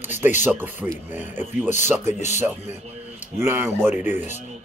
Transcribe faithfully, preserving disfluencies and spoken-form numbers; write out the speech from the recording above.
Stay sucker free, man. If you a sucker yourself, man, learn what it is.